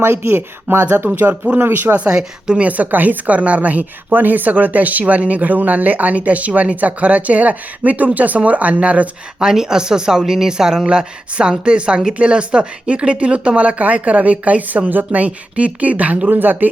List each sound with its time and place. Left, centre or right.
0.0 s a woman's voice: right
2.0 s speech: centre
2.6 s a woman's voice: right
9.4 s speech: centre; by 16.3 s right
16.3 s a woman's voice: right